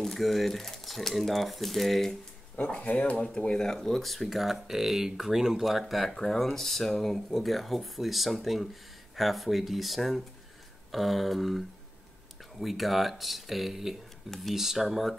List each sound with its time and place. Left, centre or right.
0.0 s speech: centre
2.5 s speech: left
3.3 s speech: centre
5.7 s speech: centre